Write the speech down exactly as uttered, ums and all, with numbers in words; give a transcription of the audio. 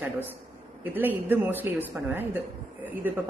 Shadows. இதில் இது mostly use பண்ணுவேன். இது இது இப்போ.